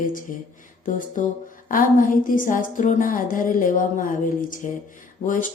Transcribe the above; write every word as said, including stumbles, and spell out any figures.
છે. દોસ્તો, આ માહિતી શાસ્ત્રોના આધારે લેવામાં આવેલી છે. વોઇસ.